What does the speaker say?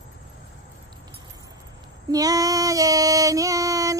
Nia ye nia.